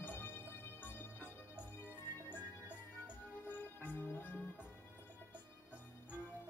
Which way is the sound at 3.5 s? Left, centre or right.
Left.